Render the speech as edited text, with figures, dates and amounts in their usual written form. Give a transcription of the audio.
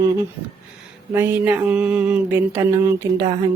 Mahina ang benta ng tindahan.